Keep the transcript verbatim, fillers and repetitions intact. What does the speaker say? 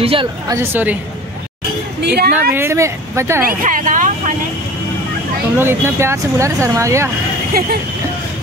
चल अच्छा सॉरी, इतना भीड़ में पता है नहीं खाएगा खाने। तुम लोग इतना प्यार से बुला रहे, शर्मा गया।